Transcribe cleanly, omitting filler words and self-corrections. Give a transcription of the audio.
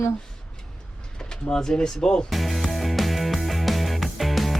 Malzemesi bol.